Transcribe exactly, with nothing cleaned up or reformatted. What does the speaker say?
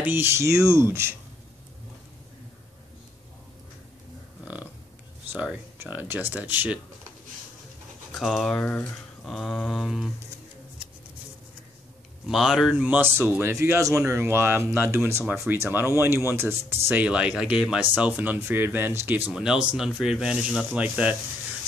Be huge. Oh, sorry, trying to adjust that shit. Car, um, Modern Muscle. And if you guys wondering why I'm not doing this on my free time, I don't want anyone to say like I gave myself an unfair advantage, gave someone else an unfair advantage, or nothing like that.